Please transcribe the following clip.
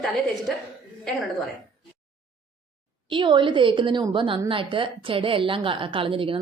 തലയിൽ തേച്ചിട്ട് എങ്ങനെയുണ്ടെന്ന് പറയാം. ഈ ഓയിൽ തേക്കുന്നതിന് മുമ്പ് നന്നായിട്ട് ചെടയെല്ലാം കളഞ്ഞിരിക്കണം.